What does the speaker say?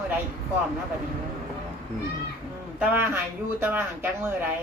ใดอีกพร้อมนะบัดนี้ แต่ว่าใหายอยู่แต่ว่าห่างจากมือใด